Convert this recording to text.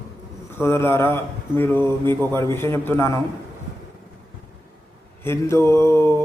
సోదరులారా, మీకు ఒక విషయం చెప్తున్నాను. హిందూ.